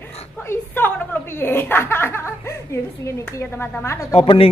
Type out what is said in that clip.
Kok iso ngono lho, piye? Ya wis ngene iki ya, teman-teman, untuk Opening.